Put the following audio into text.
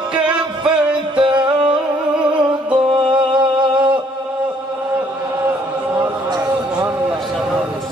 فترضى.